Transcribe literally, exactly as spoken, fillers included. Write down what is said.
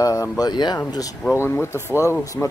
Um, but yeah, I'm just rolling with the flow as much.